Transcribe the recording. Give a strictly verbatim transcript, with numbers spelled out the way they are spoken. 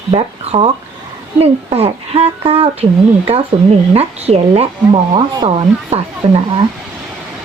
แบ็บค็อก หนึ่งแปดห้าเก้าถึงหนึ่งเก้าศูนย์หนึ่ง นักเขียนและหมอสอนศาสนา